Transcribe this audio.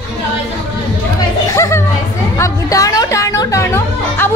अब टर्न हो, टर्न हो, टर्न हो। अब।